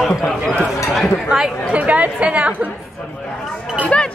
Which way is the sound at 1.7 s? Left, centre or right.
Right.